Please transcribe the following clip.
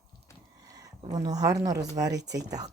Воно гарно розвариться і так.